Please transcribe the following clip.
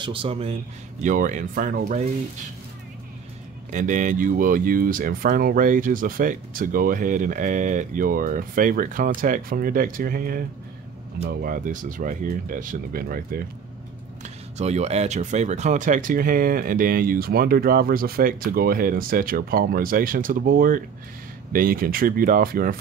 Summon your Infernal Rage, and then you will use Infernal Rage's effect to go ahead and add your favorite contact from your deck to your hand. I don't know why this is right here. That shouldn't have been right there. So you'll add your favorite contact to your hand and then use Wonder Driver's effect to go ahead and set your Polymerization to the board. Then you can tribute off your